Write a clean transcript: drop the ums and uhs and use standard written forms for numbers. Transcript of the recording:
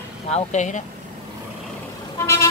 Khá ok hết đấy.